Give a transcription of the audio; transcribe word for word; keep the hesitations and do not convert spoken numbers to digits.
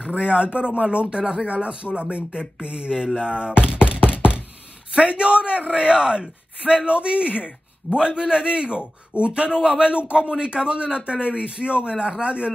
Real, pero Malón te la regala, solamente pídela. Señores, real, se lo dije. Vuelvo y le digo, usted no va a ver un comunicador de la televisión, en la radio, en